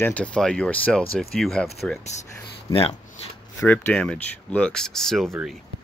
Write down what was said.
Identify yourselves if you have thrips. Now, thrip damage looks silvery.